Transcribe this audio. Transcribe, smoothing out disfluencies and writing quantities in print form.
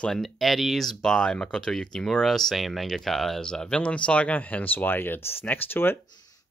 Planetes by Makoto Yukimura, same mangaka as Vinland Saga, hence why it's next to it.